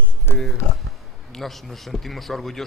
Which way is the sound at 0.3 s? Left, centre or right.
Left.